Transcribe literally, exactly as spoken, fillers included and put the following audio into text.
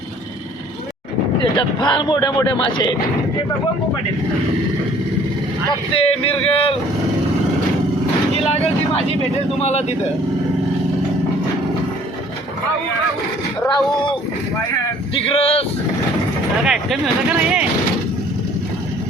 याच्यात फार मोठे मोठे मासे आहेत. कप्ते, मिरगल, जी लागेल ती माशी भेटेल तुम्हाला तिथं. राहू, दिग्रस. काय कमी होतं का नाही?